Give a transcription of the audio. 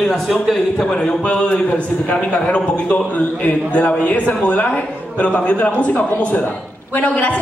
Inclinación que dijiste, bueno, yo puedo diversificar mi carrera un poquito de la belleza, el modelaje, pero también de la música, ¿cómo se da? Bueno, gracias.